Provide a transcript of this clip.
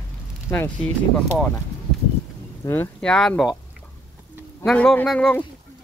นั่งชี้ที่ปลาข้อนะ เออย่านบ่ นั่งลงนั่งลง